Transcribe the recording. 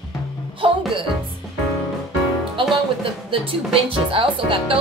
HomeGoods, along with the two benches. I also got those.